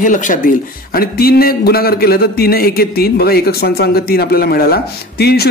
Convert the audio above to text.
हे लक्षात येईल. आणि 3 ने गुणाकार केला तर 3 1 3, बघा एकक स्थानचा अंक 3 आपल्याला मिळाला. 3.